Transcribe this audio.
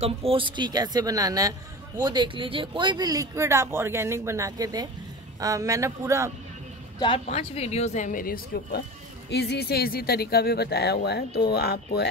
Compost T कैसे बनाना है वो देख लीजिए। कोई भी लिक्विड आप ऑर्गेनिक बना के दें। मैंने पूरा 4-5 वीडियोस हैं मेरी उसके ऊपर, इजी से इजी तरीका भी बताया हुआ है, तो आप।